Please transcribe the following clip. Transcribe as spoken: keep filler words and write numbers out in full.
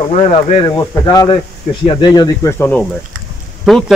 Tornare ad avere un ospedale che sia degno di questo nome. Tutte